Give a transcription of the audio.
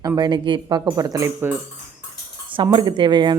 நம்ம இன்றைக்கி பார்க்க போகிற தலைப்பு சம்மருக்கு தேவையான.